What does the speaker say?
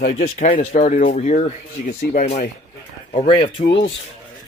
I just kind of started over here, as you can see by my array of tools.